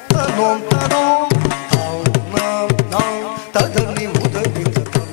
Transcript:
ತನೋಂ ತನೋಂ. ತಾಂ ನಾಂ ನಾಂ ತದನಿ ಉದನಿ.